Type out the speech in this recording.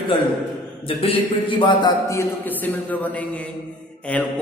कर लो। जब भी लिपिड की बात आती है तो किससे मिलकर बनेंगे?